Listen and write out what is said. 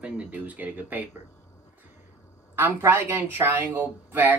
Thing to do is get a good paper. I'm probably going to try and go back.